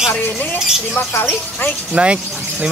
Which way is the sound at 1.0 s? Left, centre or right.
Left.